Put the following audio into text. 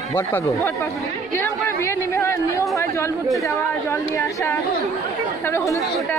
বটপাকুড়। বটপাকুড়ি। যেরকম করে বিয়ের নিয়ম হয়, জল ভরতে যাওয়া, জল নিয়ে আসা, তারপরে হলুদ ফোটা।